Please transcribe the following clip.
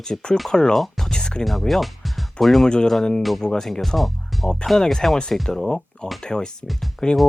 풀 컬러 터치스크린 하고요. 볼륨을 조절하는 노브가 생겨서 편안하게 사용할 수 있도록 되어 있습니다. 그리고